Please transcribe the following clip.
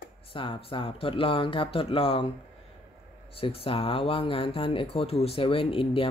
สาบสาบทดลองครับทดลอง ศึกษาว่างานท่าน Echo 27 India.